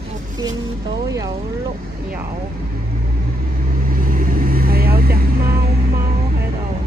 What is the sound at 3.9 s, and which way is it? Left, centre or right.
Vehicle, right.